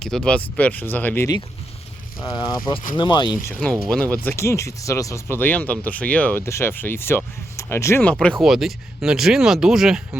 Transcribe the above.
То 21 взагалі рік. Просто немає інших. Ну, вони от закінчуються, зараз розпродаємо там то, що є дешевше, і все. А Джинма приходить, але Джинма дуже.